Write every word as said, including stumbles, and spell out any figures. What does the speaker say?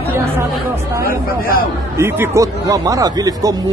Criançada gostar e aprovar. E ficou uma maravilha, ficou muito.